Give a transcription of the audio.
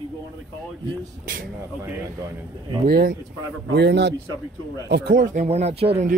You go into the colleges. We're not planning on going into We're not subject to arrest. Of course, and we're not children, dude.